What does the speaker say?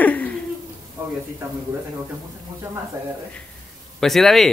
Obvio, sí está muy gruesa, creo que mucha, mucha masa agarré. Pues sí, David.